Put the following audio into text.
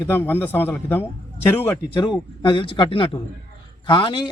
క్రితం 100 సంవత్సరాల క్రితము చెరువు నాకు తెలిసి కట్టినట్టు. కానీ.